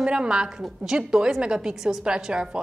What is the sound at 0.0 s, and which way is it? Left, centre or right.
A woman's voice, centre.